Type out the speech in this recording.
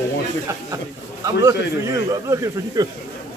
I'm looking for you. I'm looking for you.